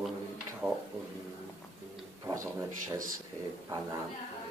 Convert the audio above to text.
To prowadzone przez pana